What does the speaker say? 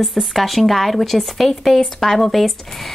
Discussion guide, which is faith-based, Bible-based.